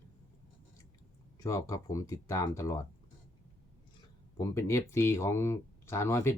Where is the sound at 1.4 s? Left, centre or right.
Centre.